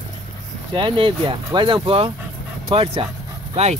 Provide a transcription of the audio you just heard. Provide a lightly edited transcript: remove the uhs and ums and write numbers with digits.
C'è nebbia, guarda un po'. Forza, vai.